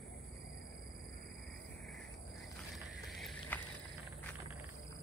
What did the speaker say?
(no speech)